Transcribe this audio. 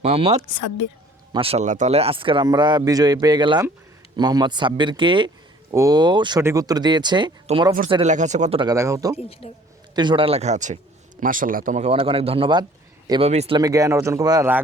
মোহাম্মদ সাব্বির। মাশাল্লাহ। তাহলে আজকের আমরা বিজয়ী পেয়ে গেলাম মোহাম্মদ সাব্বিরকে। ও সঠিক উত্তর দিয়েছে। তোমার অফার সাইডে লেখা আছে কত টাকা দেখাও তো? 300 টাকা। 300 টাকা লেখা আছে। মাশাল্লাহ, তোমাকে অনেক অনেক ধন্যবাদ। এভাবে ইসলামিক জ্ঞান অর্জন করা রাগ।